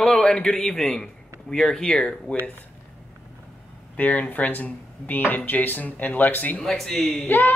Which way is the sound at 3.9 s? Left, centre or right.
Left.